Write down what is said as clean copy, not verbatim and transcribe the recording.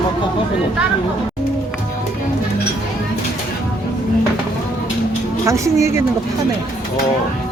당신이 얘기했는 거 파네. 어.